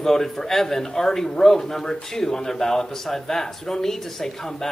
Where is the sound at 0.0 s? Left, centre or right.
Centre.